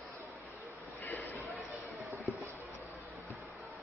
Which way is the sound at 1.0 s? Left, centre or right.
Left.